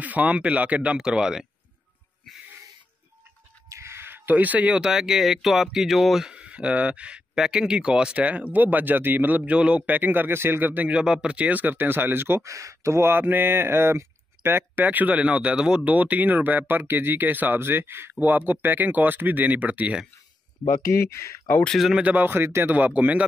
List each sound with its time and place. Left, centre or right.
0.0 s speech: right
0.9 s speech: centre
3.6 s speech: right
11.0 s speech: centre; by 12.4 s right
12.4 s speech: right
20.9 s speech: left
21.7 s speech: centre
22.0 s speech: right
22.7 s speech: right